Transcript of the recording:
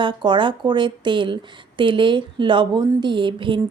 কড়া করে তেলে লবণ দিয়ে।